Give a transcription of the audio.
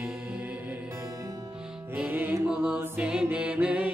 Эң улуу сенден.